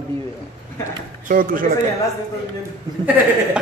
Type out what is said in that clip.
Solo cruzó la calle. Señalaste estos minutos?